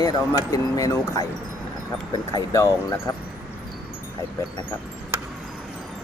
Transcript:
เรามากินเมนูไข่นะครับ เป็นไข่ดองนะครับ ไข่เป็ดนะครับ